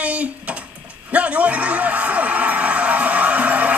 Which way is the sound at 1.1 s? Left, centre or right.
Right.